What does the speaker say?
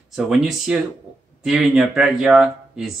So when you see a deer in your backyard, it's